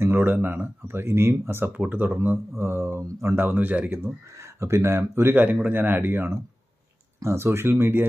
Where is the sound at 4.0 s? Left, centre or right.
Right.